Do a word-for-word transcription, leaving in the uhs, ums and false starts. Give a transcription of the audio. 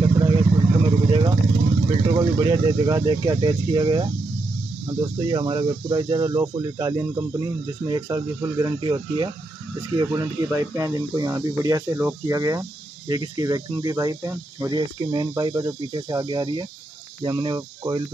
कचरा है फिल्टर में रुक जाएगा। फिल्टर को भी बढ़िया जगह देख के अटैच किया गया है। हाँ दोस्तों, ये हमारा वेपोराइजर है, लो full Italian company, जिसमें एक साल की फुल गारंटी होती है। इसकी कूलेंट की पाइपें हैं जिनको यहाँ भी बढ़िया से लॉक किया गया है। एक इसकी वैक्यूम की पाइप है और ये इसकी मेन पाइप है जो पीछे से आगे आ रही है। ये हमने कोयल।